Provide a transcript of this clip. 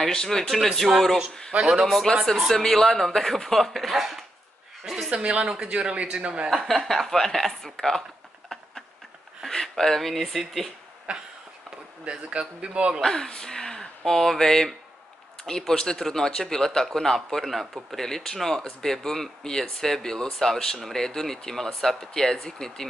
Najviše mi liči na Đuru. Ono, mogla sam sa Milanom da ga povedem. Što sa Milanom kad Đura liči na mene? Pa ne znam kao. Pa da mi nisi ti. Ne znam kako bi mogla. Ove, i pošto je trudnoća bila tako naporna poprilično, s bebom je sve bilo u savršenom redu, niti imala sapet jezik, niti